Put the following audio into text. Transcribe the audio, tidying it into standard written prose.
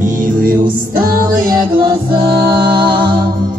Милые усталые глаза.